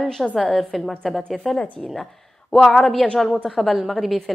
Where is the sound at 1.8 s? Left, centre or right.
Centre.